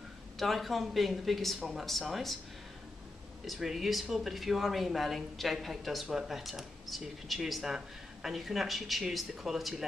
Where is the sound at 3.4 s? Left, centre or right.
Centre.